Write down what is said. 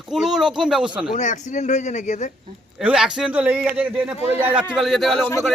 কোনো রকম ব্যবস্থা নেই। কোনো অ্যাক্সিডেন্ট হয়েছে নাকি এদের? এই অ্যাক্সিডেন্ট তো লেগে গেছে, ড্রেনে পড়ে যায়, রাত্রিবেলা যেতে গেলে অন্ধকারে।